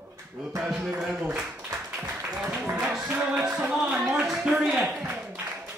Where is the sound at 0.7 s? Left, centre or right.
Centre.